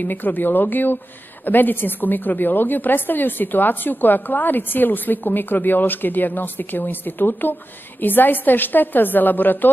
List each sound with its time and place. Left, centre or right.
0.0 s a woman's voice: left